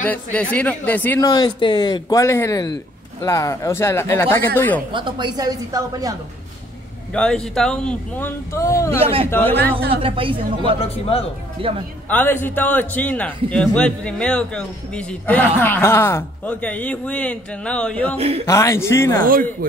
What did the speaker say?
Decirnos cuál es el ataque tuyo. ¿Cuántos países ha visitado peleando? Yo he visitado un montón. Dígame, unos tres países, unos cuatro. Aproximado. Dígame. Ha visitado China, que fue el primero que visité. Porque allí fui entrenado yo. Ah, en China.